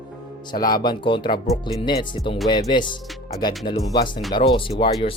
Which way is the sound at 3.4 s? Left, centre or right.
Centre.